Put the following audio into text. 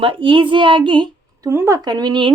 ಈಸಿಯಾಗಿ, ತುಂಬ ಕನ್ವಿನಿಯೆಂಟ್.